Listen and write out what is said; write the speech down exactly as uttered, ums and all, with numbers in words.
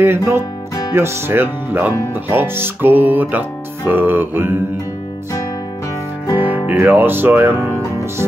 Något jag sällan har skådat förut. Jag så.